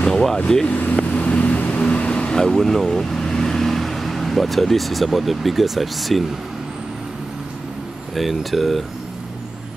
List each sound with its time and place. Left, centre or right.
0.0 s vehicle: centre
0.7 s vehicle: left
2.3 s speech: centre
8.2 s speech: centre